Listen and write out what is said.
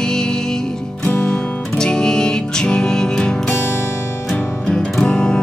D, G.